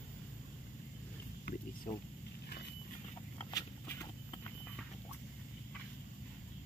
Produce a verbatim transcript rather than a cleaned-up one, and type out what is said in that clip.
Bị su.